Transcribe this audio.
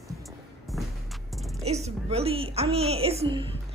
It's really, I mean, it's.